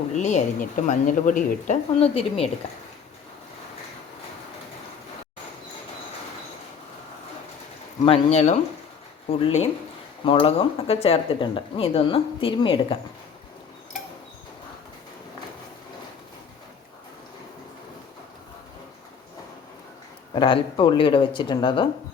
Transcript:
ഉള്ളി അരിഞ്ഞിട്ട് മഞ്ഞൾ പൊടി ഇട്ട് ഒന്ന് തിരുമ്മിയെടുക്കാം. മഞ്ഞളും ഉള്ളിയും മുളകും ഒക്കെ ചേർത്തിട്ടുണ്ട്. ഇനി ഇതൊന്ന് തിരുമ്മിയെടുക്കാം. ഒരല്പം ഉള്ളിയുടെ വെച്ചിട്ടുണ്ട്, അത്.